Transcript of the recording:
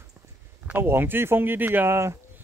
阿黃之鋒呢啲㗎。